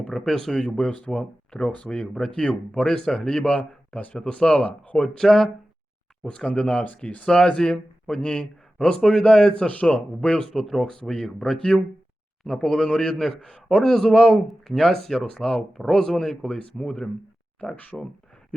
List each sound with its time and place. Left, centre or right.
0.1 s a man's voice: centre
0.8 s a man's voice: left
3.4 s speech: left
4.2 s speech: left
5.0 s a man's voice: centre
6.5 s speech: left
7.3 s a man's voice: centre
9.6 s speech: left
10.5 s a man's voice: centre
11.1 s speech: centre
12.4 s a man's voice: centre; by 17.1 s left
17.6 s speech: left